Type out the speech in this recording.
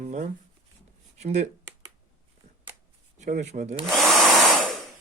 Şimdi çalışmadı.